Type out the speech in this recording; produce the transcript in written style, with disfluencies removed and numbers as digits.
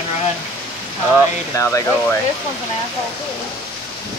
Run. Oh, now they go away. This one's an asshole too.